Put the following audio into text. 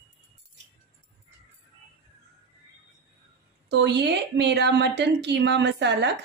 तो ये मेरा मटन कीमा मसाला।